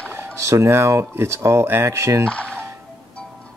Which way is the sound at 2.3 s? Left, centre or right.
Centre.